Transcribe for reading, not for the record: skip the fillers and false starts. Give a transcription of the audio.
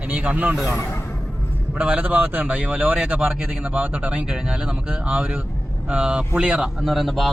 ഇനി കണ്ണുകൊണ്ട് കാണാം. ഇവിടെ വലത് ഭാഗത്ത് കണ്ടോ, ഈ ലോറിയൊക്കെ പാർക്ക് ചെയ്തിരിക്കുന്ന ഭാഗത്തോട്ട് ഇറങ്ങിക്കഴിഞ്ഞാൽ നമുക്ക് ആ ഒരു പുളിയറ എന്ന് പറയുന്ന ഭാഗം.